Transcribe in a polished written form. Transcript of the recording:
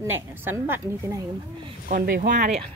Nẻ sắn vặn như thế này. Còn về hoa đây ạ.